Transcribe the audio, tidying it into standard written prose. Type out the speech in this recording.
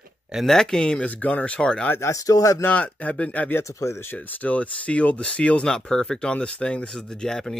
And that game is Gunner's Heart. I still have yet to play this shit. It's sealed. The seal's not perfect on this thing. This is the Japanese.